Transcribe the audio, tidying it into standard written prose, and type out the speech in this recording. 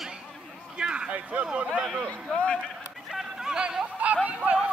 Hey, tell Jordan to back up.